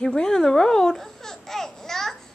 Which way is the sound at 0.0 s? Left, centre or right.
Centre.